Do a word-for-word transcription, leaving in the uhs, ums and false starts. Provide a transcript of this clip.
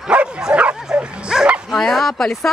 A ja, pa.